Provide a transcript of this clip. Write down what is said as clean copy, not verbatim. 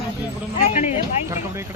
ಕರ್ಕೊಂಬಿಡಿ.